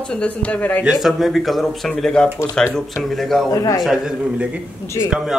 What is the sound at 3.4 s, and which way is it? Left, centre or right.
Speech, left.